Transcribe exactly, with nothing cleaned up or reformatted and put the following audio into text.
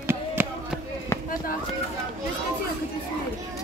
Gata. Vezi că ție câte.